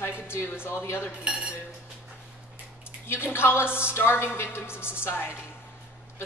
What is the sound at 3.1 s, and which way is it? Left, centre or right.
A woman's voice, left.